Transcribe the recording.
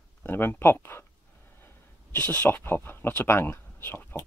Then it went pop. Just a soft pop, not a bang, soft pop.